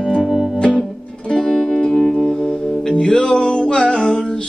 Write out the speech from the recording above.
And your wildest.